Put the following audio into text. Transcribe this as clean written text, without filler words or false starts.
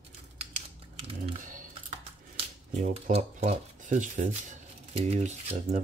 And the old plop plop fizz fizz we used, I've never.